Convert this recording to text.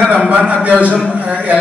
റമ്പാൻ അത്യാവശ്യം.